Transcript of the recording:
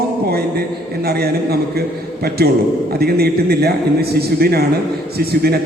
Point എന്നറിയാനും നമുക്ക് പറ്റുള്ളൂ. അധികം നീട്ടുന്നില്ല. ഇന്ന് ശിശുദിനാണ്. ശിശുദിന.